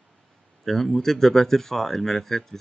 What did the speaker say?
تمام، وتبدأ بقى ترفع الملفات.